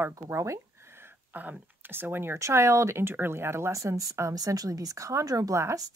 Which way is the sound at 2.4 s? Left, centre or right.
Right.